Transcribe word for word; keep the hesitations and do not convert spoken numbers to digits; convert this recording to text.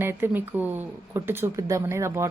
అయితే మీకు కొట్టి చూపిద్దామనేది ఆ బాటిల్.